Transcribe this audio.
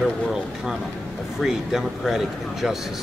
World, comma, a free, democratic, and just society.